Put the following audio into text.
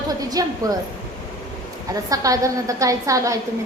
होती जम्पर. आता सकाळ धरणं तर काय चालू आहे तुम्ही.